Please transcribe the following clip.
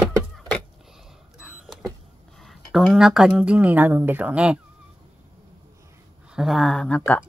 どんな感じになるんでしょうね。うわー、なんか。